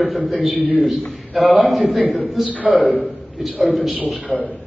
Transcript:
Different things you use. And I like to think that this code, it's open source code.